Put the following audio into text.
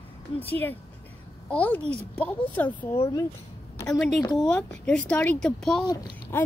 You can see that all these bubbles are forming, and when they go up, they're starting to pop.